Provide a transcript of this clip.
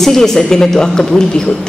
इसीलिए सजदे में दुआ कबूल भी होती।